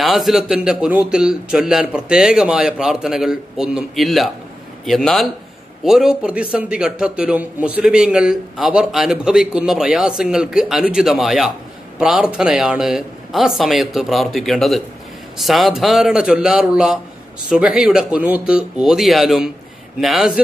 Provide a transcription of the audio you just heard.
നാസിലത്തിന്റെ ഖുനൂത്തിൽ ചൊല്ലാൻ പ്രത്യേകമായ പ്രാർത്ഥനകൾ ഒന്നും ഇല്ല. എന്നാൽ ഓരോ പ്രതിസന്ധി ഘട്ടത്തിലും മുസ്ലിമീങ്ങൾ അവർ അനുഭവിക്കുന്ന പ്രയാസങ്ങൾക്ക് അനുചിതമായ പ്രാർത്ഥനയാണ് ആ സമയത്ത് പ്രാർത്ഥിക്കേണ്ടത്. സാധാരണ ചൊല്ലാറുള്ള സുബഹയുടെ ഖുനൂത്ത് ഓതിയാലും.